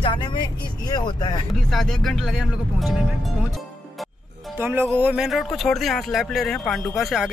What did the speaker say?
जाने में ये होता है। अभी शायद 1 घंटा लगे हम लोग को पहुंचने में। तो हम लोग वो मेन रोड को छोड़ दिए, यहाँ से लेफ्ट ले रहे हैं पांडुका से आगे।